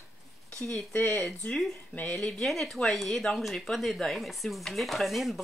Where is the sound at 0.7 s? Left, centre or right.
Left.